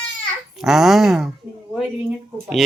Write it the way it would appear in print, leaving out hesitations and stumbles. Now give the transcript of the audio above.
ஆ. போயிடுவீங்கன்னு கூப்பிடுறேன்.